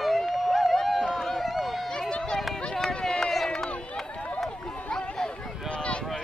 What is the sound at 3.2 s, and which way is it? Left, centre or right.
Run, centre.